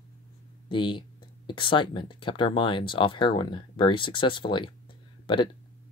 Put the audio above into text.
The excitement kept our minds off heroin very successfully, but it